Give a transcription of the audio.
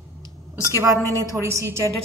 उसके बाद मैंने थोड़ी सी चेडर।